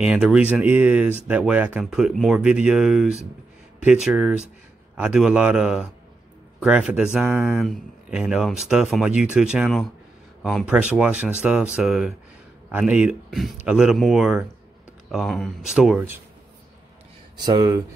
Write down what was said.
And the reason is that way I can put more videos, pictures. I do a lot of graphic design and stuff on my YouTube channel, pressure washing and stuff. So I need a little more storage. So